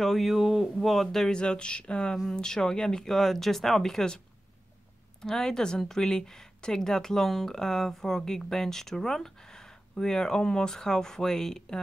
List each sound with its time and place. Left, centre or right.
0.0 s speech: centre
0.4 s speech: centre
0.7 s speech: centre
1.3 s speech: left
5.2 s speech: centre